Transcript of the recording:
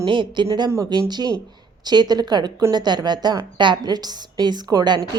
తినడం ముగించి చేతులు కడుక్కున్న తర్వాత టాబ్లెట్స్ వేసుకోవడానికి.